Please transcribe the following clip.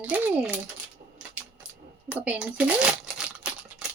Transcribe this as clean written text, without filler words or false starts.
అంటే ఒక పెన్సిల్.